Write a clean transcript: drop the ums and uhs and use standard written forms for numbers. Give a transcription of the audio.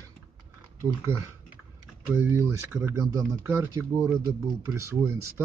Только появилась Караганда на карте города, был присвоен статус.